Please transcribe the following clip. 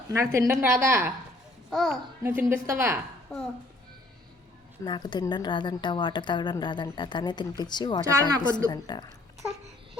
నాకు తినడం రాదా? నువ్వు తినిపిస్తావా? నాకు తినడం రాదంట, వాటర్ తాగడం రాదంట. తనే తినిపించి వాటర్ చాలు, నాకొద్దు. తాగిస్తుందంట.